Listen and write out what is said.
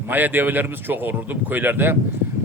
Maya develerimiz çok olurdu bu köylerde.